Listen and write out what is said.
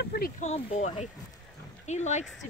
A pretty calm boy. He likes to